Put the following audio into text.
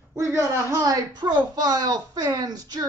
We've got a high-profile fans jersey.